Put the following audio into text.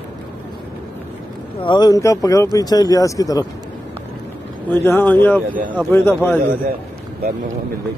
और उनका पकड़ो पीछे इलियास की तरफ, वो जहाँ वहीं आप अपनी तरफ आ जाए। बाद में वहाँ मिल।